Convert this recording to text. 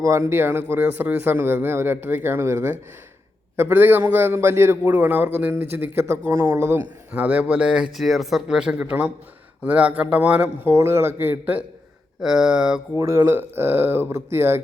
വണ്ടിയാണ്, കൊറിയർ സർവീസാണ് വരുന്നത്. അവർ 8:30-ക്കാണ് വരുന്നത്. എപ്പോഴത്തേക്ക് നമുക്ക് വലിയൊരു കൂട് വേണം, അവർക്കൊന്ന് എണ്ണിച്ച് നിൽക്കത്തക്കോണമുള്ളതും അതേപോലെ ഇച്ചിരി എയർ സർക്കുലേഷൻ കിട്ടണം. അന്നേരം ആ കണ്ടമാനം ഹോളുകളൊക്കെ ഇട്ട് കൂടുകൾ വൃത്തിയാക്കി.